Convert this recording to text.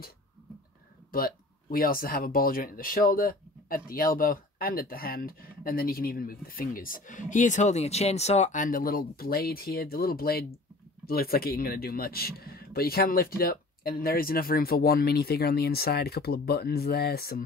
But we also have a ball joint at the shoulder, at the elbow, and at the hand, and then you can even move the fingers. He is holding a chainsaw and a little blade here. The little blade looks like it ain't going to do much, but you can lift it up, and there is enough room for one minifigure on the inside, a couple of buttons there, some